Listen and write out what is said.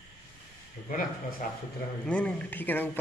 रुको ना, थोड़ा साफ सुथरा हो। नहीं नहीं, ठीक है ना, ऊपर।